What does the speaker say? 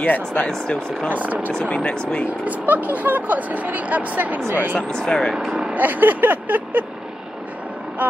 Yet, that is still to come. This will be next week. This fucking helicopter is really upsetting me. Sorry, it's atmospheric.